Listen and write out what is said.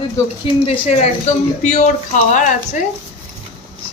দক্ষিণ দেশের একদম পিওর খাবার আছে।